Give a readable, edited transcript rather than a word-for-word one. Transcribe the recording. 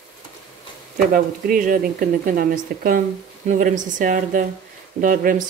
Trebuie avut grijă, din când în când amestecăm, nu vrem să se ardă, doar vrem.